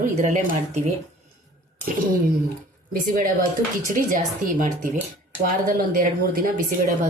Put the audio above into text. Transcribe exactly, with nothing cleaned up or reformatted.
ಇದರಲ್ಲೇ ಮಾಡ್ತೀವಿ. ಬಿಸಿಬೇಳೆಬಾತು, ಕಿಚಡಿ ಜಾಸ್ತಿ ಮಾಡ್ತೀವಿ. ವಾರದಲ್ಲಿ ಒಂದು ಎರಡು ಮೂರು ದಿನ ಬಿಸಿಬೇಳೆಬಾತು.